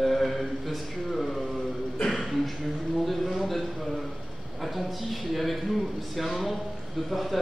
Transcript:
Parce que donc je vais vous demander vraiment d'être attentif et avec nous, c'est un moment de partage.